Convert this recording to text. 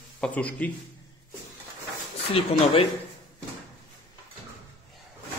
Pacuszki silikonowej.